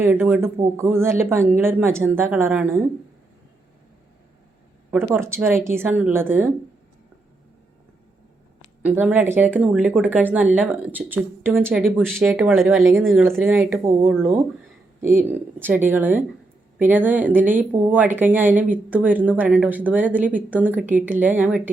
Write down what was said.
വീണ്ടും വീണ്ടും പൂക്കും. ഇത് നല്ല ഭംഗിയുള്ളൊരു മജന്ത കളറാണ്. ഇവിടെ കുറച്ച് വെറൈറ്റീസാണ് ഉള്ളത്. അപ്പോൾ നമ്മൾ ഇടയ്ക്കിടയ്ക്ക് നുള്ളി കൊടുക്കുകയാണെന്ന് നല്ല ചുറ്റും ചെടി ബുഷിയായിട്ട് വളരും, അല്ലെങ്കിൽ നീളത്തിലിങ്ങനായിട്ട് പോവുള്ളൂ ഈ ചെടികൾ. പിന്നെ അത് ഇതിന്റെ ഈ പൂവ് വാടിക്കഴിഞ്ഞാൽ അതിന് വിത്ത് വരുന്നു പറയുന്നുണ്ട്. പക്ഷെ ഇതുവരെ ഇതിൽ വിത്തൊന്നും കിട്ടിയിട്ടില്ല. ഞാൻ വെട്ടി.